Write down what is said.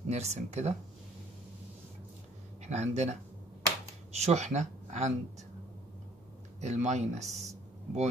نرسم كده، إحنا عندنا شحنة عند ال minus.